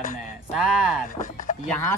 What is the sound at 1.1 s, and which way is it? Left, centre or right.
Chopping, left.